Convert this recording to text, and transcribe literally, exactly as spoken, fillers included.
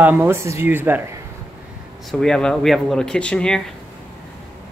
Uh, Melissa's view is better. So we have a we have a little kitchen here.